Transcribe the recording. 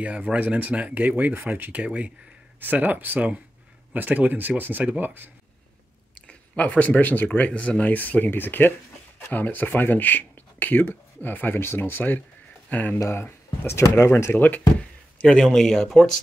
Verizon Internet Gateway, the 5G gateway, set up. So let's take a look and see what's inside the box. Wow, first impressions are great. This is a nice looking piece of kit. It's a 5-inch cube, 5 inches on all side. And let's turn it over and take a look. Here are the only ports.